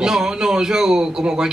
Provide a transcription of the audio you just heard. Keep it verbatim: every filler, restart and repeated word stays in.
No, no, yo hago como cualquier.